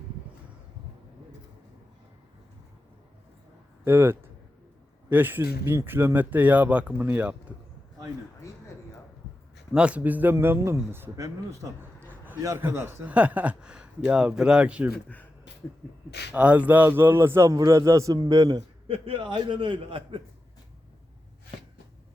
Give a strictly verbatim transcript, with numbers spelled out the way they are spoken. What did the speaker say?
Evet. beş yüz bin kilometre yağ bakımını yaptık. Aynen. Nasıl, bizden memnun musun? Memnunuz tabii. İyi arkadaşsın. Ya bırak şimdi. Az daha zorlasam vuracaksın beni. Aynen öyle. Aynen.